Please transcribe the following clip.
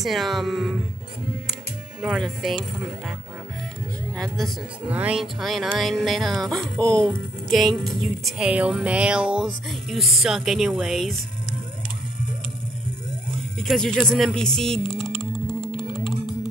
And ignore the thing from the background. She had this since 929 later. Oh, thank you, tail males. You suck anyways. Because you're just an NPC.